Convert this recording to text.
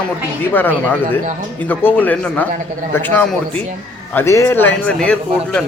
தீபாராதனை ஆகுது. இந்த கோவில் என்னென்னா தட்சிணாமூர்த்தி அதே லைனில் நேர்கோட்டில்.